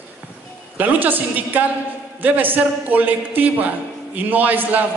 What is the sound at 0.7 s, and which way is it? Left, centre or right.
A woman's voice, right.